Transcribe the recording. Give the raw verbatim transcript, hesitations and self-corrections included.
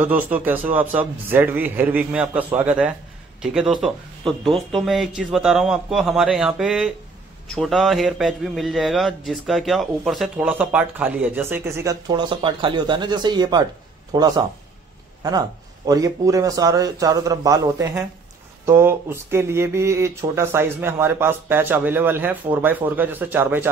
तो दोस्तों कैसे हो आप सब, Z we hair wig में आपका स्वागत है। ठीक है दोस्तों, तो दोस्तों मैं एक चीज बता रहा हूं आपको, हमारे यहाँ पे छोटा हेयर पैच भी मिल जाएगा जिसका क्या ऊपर से थोड़ा सा पार्ट खाली है। जैसे किसी का थोड़ा सा पार्ट खाली होता है ना, जैसे ये पार्ट थोड़ा सा है ना, और ये पूरे में सारे चारों तरफ बाल होते हैं, तो उसके लिए भी छोटा साइज में हमारे पास पैच अवेलेबल है four by four का, जैसे चार बाई चार।